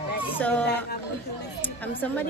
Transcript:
So I'm somebody.